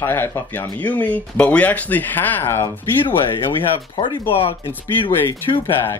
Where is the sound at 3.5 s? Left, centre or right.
Left.